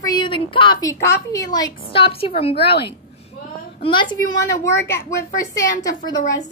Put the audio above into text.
For you than coffee. Coffee, like, stops you from growing. What? Unless if you want to work for Santa for the rest